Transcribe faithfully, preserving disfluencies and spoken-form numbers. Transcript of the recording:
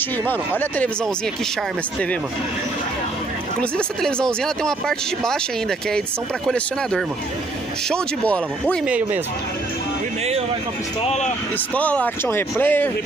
Mano, olha a televisãozinha, que charme essa T V, mano. Inclusive essa televisãozinha, ela tem uma parte de baixo ainda, que é a edição pra colecionador, mano. Show de bola, mano. Um e meio mesmo. Um e meio, vai com a pistola. Pistola, Action Replay.